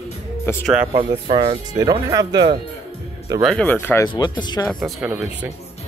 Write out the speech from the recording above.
The strap on the front. They don't have the regular Kais with the strap. That's kind of interesting.